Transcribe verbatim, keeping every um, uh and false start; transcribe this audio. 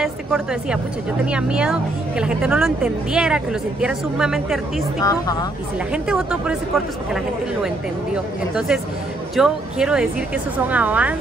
Este corto decía, pucha, yo tenía miedo que la gente no lo entendiera, que lo sintiera sumamente artístico. Ajá. Y si la gente votó por ese corto es porque la gente lo entendió. Entonces, yo quiero decir que esos son avances.